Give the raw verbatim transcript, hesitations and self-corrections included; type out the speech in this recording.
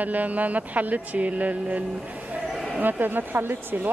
ما, ما تحلتش ما تحلتش.